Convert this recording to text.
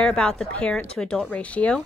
About the parent to adult ratio.